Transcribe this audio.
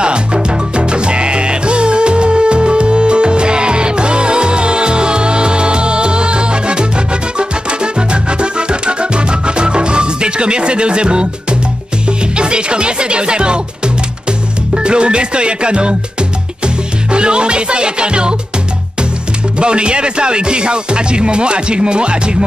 Zebu. Z dečkom je sedel zebu. Z dečkom je sedel zebu. Plul mesto je kanul. Plul mesto je kanul. Bolni je veslal in kihal, a čih mumu, a čih mumu, a čih mumu.